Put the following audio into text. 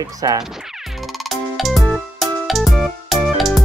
Periksa.